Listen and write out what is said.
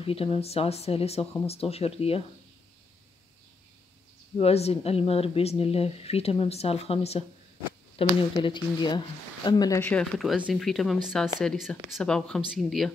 في تمام الساعة 3:15. يؤذن المغرب بإذن الله في تمام الساعة 5:38. أما العشاء فتؤذن في تمام الساعة 6:57.